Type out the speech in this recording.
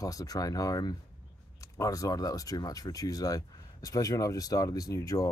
Plus the train home. I decided that was too much for a Tuesday, especially when I've just started this new job.